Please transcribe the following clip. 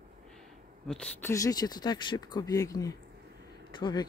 Bo to życie to tak szybko biegnie. Człowiek